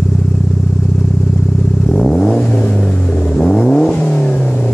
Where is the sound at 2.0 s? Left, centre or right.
Centre.